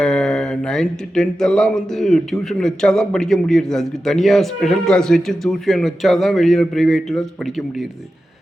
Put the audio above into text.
Ninth டென்த்தெல்லாம் வந்து tuition வச்சா தான் படிக்க முடியுது. அதுக்கு தனியாக ஸ்பெஷல் கிளாஸ் வச்சு டியூஷன் வச்சா தான் வெளியில் ப்ரைவேட்டில் படிக்க முடியுது.